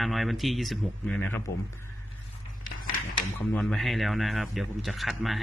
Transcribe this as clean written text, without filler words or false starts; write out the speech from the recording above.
ฮานอยวันที่ 26เนี่ยนะครับผม เดี๋ยวผมคำนวณไว้ให้แล้วนะครับ เดี๋ยวผมจะคัดมาให้